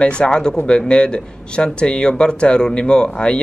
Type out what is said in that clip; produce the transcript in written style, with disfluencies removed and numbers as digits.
Ay saacadda ku beegneed 5:30 aroornimo.